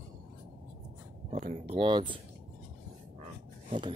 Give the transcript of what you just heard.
Fucking gloves. Fucking.